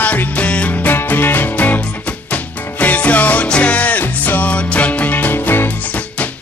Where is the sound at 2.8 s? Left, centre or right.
Left.